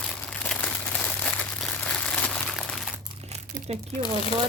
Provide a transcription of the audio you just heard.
І такі у Аврорі.